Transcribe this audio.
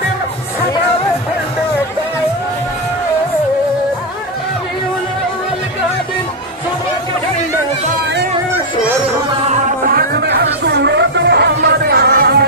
सुबह।